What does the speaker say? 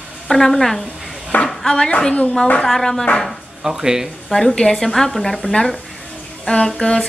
Pernah menang. Jadi awalnya bingung mau ke arah mana. Oke. Baru di SMA benar-benar ke.